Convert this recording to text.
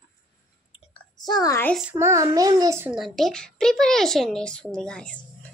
So guys, మా అమ్మ ఏం చేస్తుందంటే ప్రిపరేషన్ చేస్తుంది గాయస్.